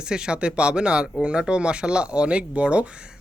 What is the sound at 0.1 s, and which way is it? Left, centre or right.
Speech, right.